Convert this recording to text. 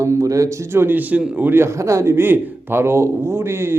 만물의 지존이신 우리 하나님이 바로 우리.